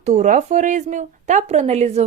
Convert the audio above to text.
Структуру афоризмів та проаналізувати.